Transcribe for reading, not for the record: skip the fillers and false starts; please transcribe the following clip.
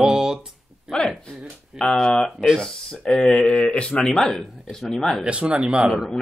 Vale. Es un animal. Es un animal. Es un animal.